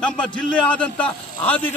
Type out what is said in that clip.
ನಮ್ಮ ಜಿಲ್ಲೆ ಆದಂಥ ಆದಿಗ.